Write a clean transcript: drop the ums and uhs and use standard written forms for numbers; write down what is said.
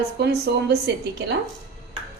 Spoon சோம்பு சேர்த்திக்கலாம்.